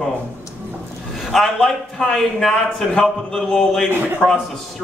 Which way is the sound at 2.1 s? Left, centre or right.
Centre.